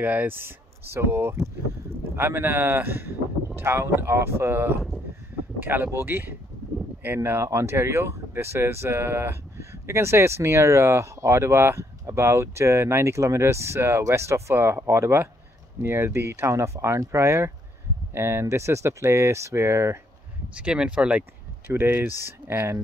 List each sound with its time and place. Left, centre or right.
0.0 s speech: right
20.5 s speech: centre
21.6 s speech: right